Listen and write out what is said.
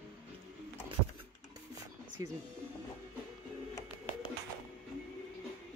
Excuse me.